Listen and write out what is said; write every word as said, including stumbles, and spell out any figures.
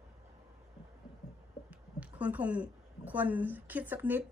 คุณคงควรคิดสักนิด